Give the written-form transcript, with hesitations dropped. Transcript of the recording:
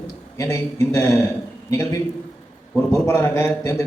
என்னை இந்த நிகழ்வில் ஒரு பொறுப்பாளராக தேர்ந்தெடுத்து.